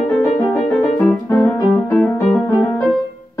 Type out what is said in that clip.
(no speech)